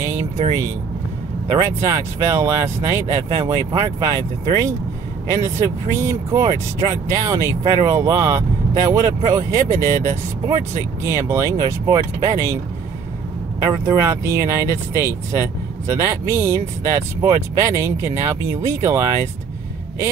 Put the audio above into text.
Game 3. The Red Sox fell last night at Fenway Park 5-3, and the Supreme Court struck down a federal law that would have prohibited sports gambling or sports betting throughout the United States. So that means that sports betting can now be legalized.